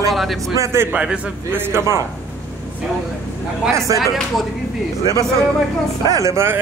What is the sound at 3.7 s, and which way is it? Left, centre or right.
Speech, right.